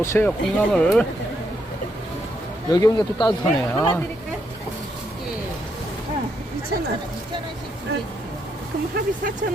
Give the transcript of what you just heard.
보세요, 콩나물. 여기 오니까 또 따뜻하네. 아. 2,000원. 2,000원씩 두 개 주세요. 그럼 합의 4,000원.